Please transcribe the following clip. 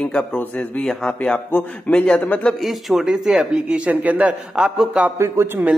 का प्रोसेस भी यहाँ पे आपको मिल जाता है। मतलब इस छोटे से एप्लीकेशन के अंदर आपको काफी कुछ मिल।